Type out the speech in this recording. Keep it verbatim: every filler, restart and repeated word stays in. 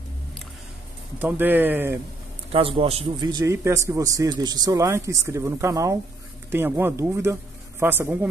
Então, de... caso goste do vídeo aí, peço que vocês deixem o seu like, inscreva no canal. Tem alguma dúvida, faça algum comentário.